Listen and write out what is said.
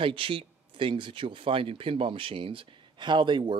Anti-cheat things that you'll find in pinball machines, how they work.